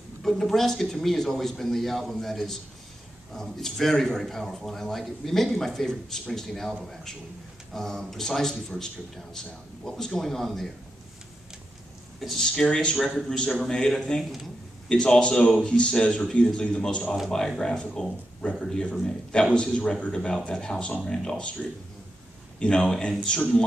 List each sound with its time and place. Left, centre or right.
0.2 s speech: centre
12.2 s speech: centre
22.6 s speech: centre